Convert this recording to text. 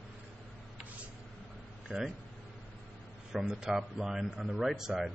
Okay, from the top line on the right side.